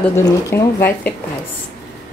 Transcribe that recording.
Do Nick não vai ter paz.